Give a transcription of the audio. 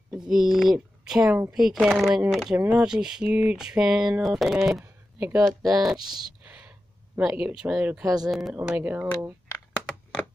The caramel pecan one, which I'm not a huge fan of. Anyway, I got that. Might give it to my little cousin or my girl.